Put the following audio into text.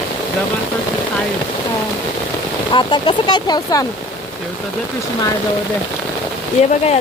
जबरदस्त आहे. हा. आता कसं काय ठेवसान? ठेवता दे पिशवी माझ्याजवळ दे. हे बघा.